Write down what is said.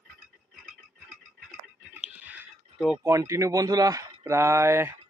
তো কন্টিনিউ বন্ধুরা প্রায়